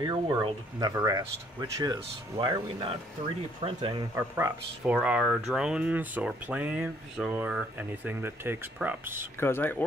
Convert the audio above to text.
World never asked, which is, why are we not 3D printing our props for our drones or planes or anything that takes props? Because I